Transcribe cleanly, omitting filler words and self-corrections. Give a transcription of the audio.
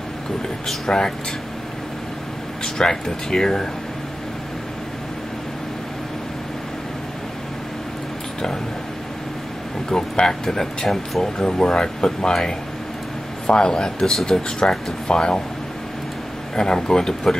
Go to extract, extract it here. It's done. And go back to that temp folder where I put my file at. This is the extracted file, and I'm going to put it.